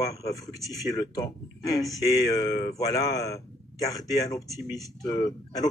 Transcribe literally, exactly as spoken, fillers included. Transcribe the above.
Fructifier le temps. Et euh, voilà, garder un optimiste, un.